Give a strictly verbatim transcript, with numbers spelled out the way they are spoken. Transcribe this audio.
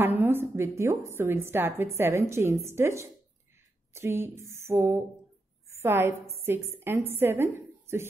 One more with you. So we'll start with seven chain stitch, three, four, five, six and seven. So